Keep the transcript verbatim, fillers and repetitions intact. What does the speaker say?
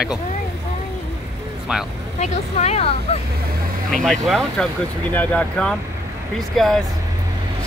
Michael. Sorry, I'm sorry. Smile. Michael, smile. I'm Michael Allen, Travel Costa Rica Now dot com. Peace, guys.